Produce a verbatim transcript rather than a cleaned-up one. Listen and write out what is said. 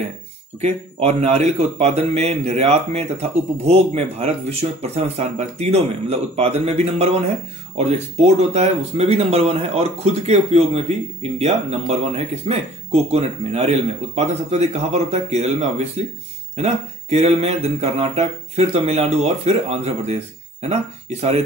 हैं। ओके, और नारियल के उत्पादन में, निर्यात में तथा उपभोग में भारत विश्व में प्रथम स्थान पर, तीनों में, मतलब उत्पादन में भी नंबर वन है और जो एक्सपोर्ट होता है उसमें भी नंबर वन है और खुद के उपयोग में भी India number one है। किसमें? कोकोनट में, नारियल में। उत्पादन सबसे अधिक कहां पर होता है? केरल में ऑब्वियसली, है ना, केरल में, then Karnataka, फिर तमिलनाडु और फिर आंध्र प्रदेश, है ना। ये सारे।